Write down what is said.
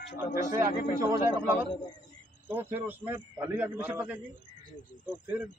जैसे आगे पीछे हो जाएगा फ्लावर तो फिर उसमें भले ही आगे पीछे पकेगी, तो फिर।